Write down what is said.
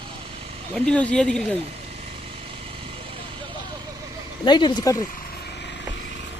வண்டியில் வச்சு ஏற்றிக்கிருக்காங்க. லைட் அடிச்சு காட்டுரு.